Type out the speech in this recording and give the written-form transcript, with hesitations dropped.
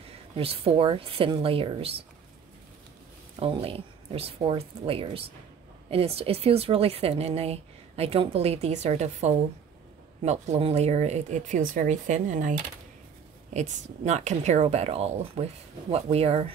There's four thin layers only. There's four layers. And it feels really thin, and I don't believe these are the full meltblown layer. It feels very thin, and it's not comparable at all with what we are